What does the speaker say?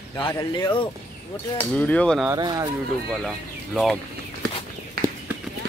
कहाँ चल रहे हो? वीडियो बना रहे हैं यार, यूट्यूब वाला ब्लॉग।